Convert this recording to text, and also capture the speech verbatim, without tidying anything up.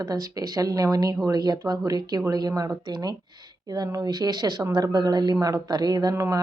Special ನವಣೆ ಹೋಳಿಗೆ ಅಥವಾ ಹುರಕ್ಕಿ ಹೋಳಿಗೆ ಮಾಡುತ್ತೇನೆ. ಇದನ್ನು ವಿಶೇಷ ಸಂದರ್ಭಗಳಲ್ಲಿ ಮಾಡುತ್ತಾರೆ. ಇದನ್ನು.